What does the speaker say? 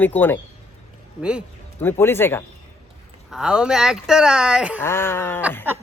तुम्ही कोण आहे? मी? तुम्ही पोलीस आहे का? अहो, मी ऍक्टर आहे. हा.